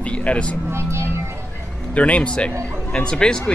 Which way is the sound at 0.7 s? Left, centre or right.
Right.